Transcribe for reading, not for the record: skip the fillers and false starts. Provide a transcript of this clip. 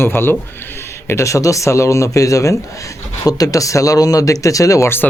ভালো। এটার সাথেও স্যালোয়ার ওড়না পেয়ে যাবেন। প্রত্যেকটা স্যালোয়ার ওড়না দেখতে চাইলে হোয়াটসঅ্যাপ।